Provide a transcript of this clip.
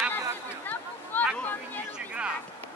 Tak powinniście grać.